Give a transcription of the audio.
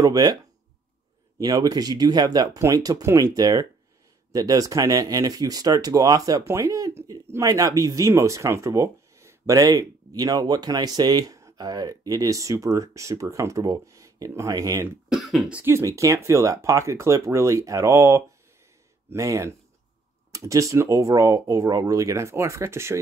Little bit, you know, because you do have that point to point there that does kind of, and if you start to go off that point, it might not be the most comfortable, but hey, you know, what can I say? It is super, super comfortable in my hand. Excuse me, can't feel that pocket clip really at all. Man, just an overall really good knife. Oh, I forgot to show you.